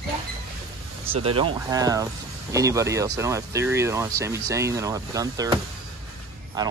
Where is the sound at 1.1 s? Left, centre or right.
Centre.